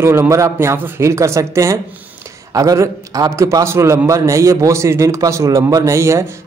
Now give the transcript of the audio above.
Roll number आप यहाँ पर फिल कर सकते हैं। अगर आपके पास रोल नंबर नहीं है, बहुत से स्टूडेंट के पास रोल नंबर नहीं है।